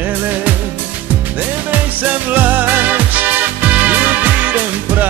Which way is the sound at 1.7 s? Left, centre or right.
Right.